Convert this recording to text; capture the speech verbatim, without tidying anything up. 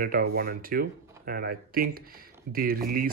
Bayonetta one and two, and I think the release.